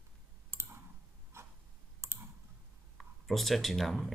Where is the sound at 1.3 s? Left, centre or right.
Right.